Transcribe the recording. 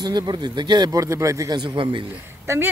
Es un deportista. ¿Qué deporte practica en su familia? También.